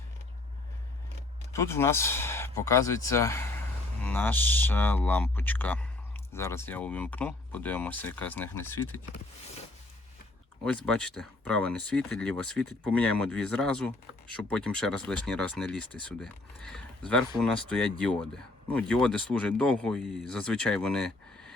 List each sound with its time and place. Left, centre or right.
1.5 s speech: centre
10.7 s speech: centre